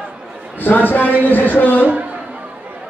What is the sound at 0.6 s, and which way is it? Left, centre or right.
Music, left.